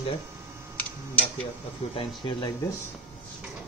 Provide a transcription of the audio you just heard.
There, lock it up a few times here like this.